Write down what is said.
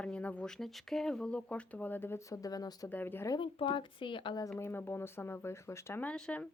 Гарні навушнички. Вело коштували 999 гривень по акції, але з моїми бонусами вийшло ще менше.